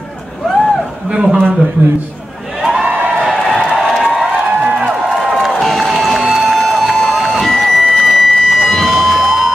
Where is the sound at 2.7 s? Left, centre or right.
Right.